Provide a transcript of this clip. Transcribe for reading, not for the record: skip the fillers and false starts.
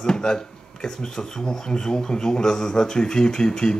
Jetzt müsst ihr suchen, suchen, suchen. Das ist natürlich viel, viel, viel